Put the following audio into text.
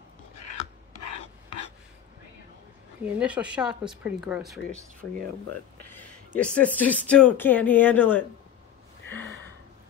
The initial shock was pretty gross for you, but your sister still can't handle it.